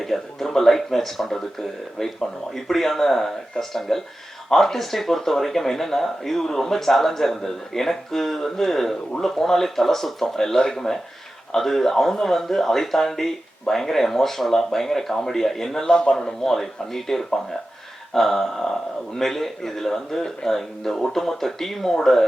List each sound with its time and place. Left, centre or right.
0.0 s speech: centre
2.6 s speech: centre
15.9 s a man's voice: left
16.4 s speech: centre